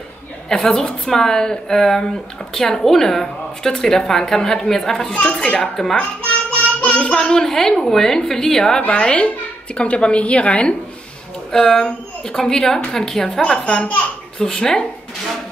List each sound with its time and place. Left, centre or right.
0.7 s a woman's voice: centre
5.1 s a woman's voice: left
6.5 s child singing: left
7.0 s a woman's voice: centre
8.8 s a woman's voice: left